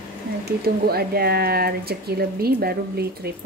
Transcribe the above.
Nanti tunggu ada rezeki lebih baru beli tripod.